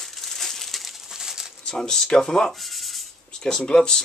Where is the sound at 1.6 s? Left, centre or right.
Centre.